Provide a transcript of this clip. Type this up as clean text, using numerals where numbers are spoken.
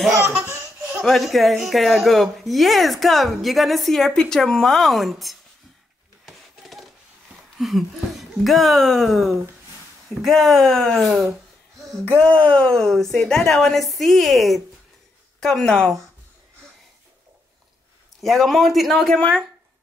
What can I go? Yes, come. You're gonna see your picture mount. Go. Go. Go. Say, Dad, I want to see it. Come now. You gonna mount it now, Kemar?